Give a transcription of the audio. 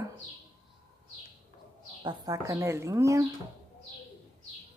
Passar a canelinha.